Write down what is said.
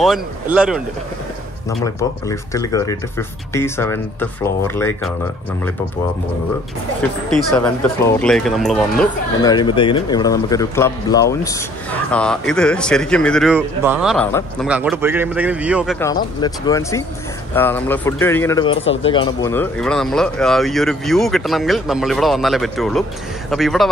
മോൻ എല്ലാവരും ഉണ്ട്. നമ്മളിപ്പോൾ ലിഫ്റ്റിൽ കയറിയിട്ട് 57th ഫ്ലോറിലേക്കാണ് നമ്മളിപ്പോൾ പോകാൻ പോകുന്നത്. 57th ഫ്ലോറിലേക്ക് നമ്മൾ വന്നു. വന്നു കഴിയുമ്പോഴത്തേക്കിനും ഇവിടെ നമുക്കൊരു ക്ലബ് ലൗഞ്ച്. ഇത് ശരിക്കും ഇതൊരു ബാറാണ്. നമുക്ക് അങ്ങോട്ട് പോയി കഴിയുമ്പോഴത്തേക്കിനും വ്യൂ ഒക്കെ കാണാം. Let's go and see. നമ്മൾ ഫുഡ് കഴിക്കാനായിട്ട് വേറെ സ്ഥലത്തേക്കാണ് പോകുന്നത്. ഇവിടെ നമ്മൾ ഈ ഒരു വ്യൂ കിട്ടണമെങ്കിൽ നമ്മളിവിടെ വന്നാലേ പറ്റുള്ളൂ. അപ്പോൾ ഇവിടെ.